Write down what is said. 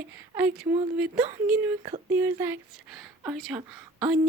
Akşam oldu ve doğum günümü kutluyoruz arkadaşlar. Akşam anne.